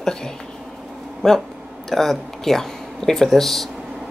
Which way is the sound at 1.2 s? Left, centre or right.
Centre.